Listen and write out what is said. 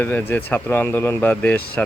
যে ছাত্র আন্দোলন বা দেশ।